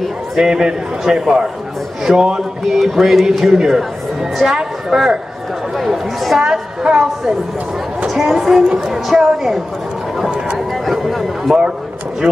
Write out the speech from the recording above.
David Chapar. Sean P. Brady Jr. Jack Burke. Scott Carlson. Tenzin Choden. Mark.